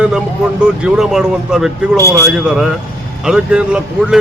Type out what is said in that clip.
ನಂಬಿಕೊಂಡು ಜೀವನ ಮಾಡುವಂಥ ವ್ಯಕ್ತಿಗಳು ಅವರಾಗಿದ್ದಾರೆ. ಅದಕ್ಕೆ ಏನಿಲ್ಲ, ಕೂಡಲೇ.